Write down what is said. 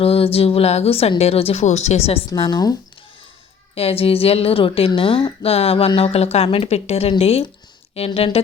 రోజు vlog Sunday రోజు post చేసేస్తున్నాను. As usual routine. One ఒకళ్ళు కామెంట్ పెట్టారండి, ఏంటంటే.